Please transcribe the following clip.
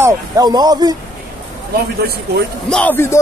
É o 9 9258. 92.